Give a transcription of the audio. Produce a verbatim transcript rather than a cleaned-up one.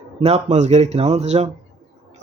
Ne yapmanız gerektiğini anlatacağım.